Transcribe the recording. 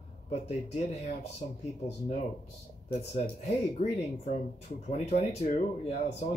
But they did have some people's notes that said, hey, greeting from 2022, yeah, so.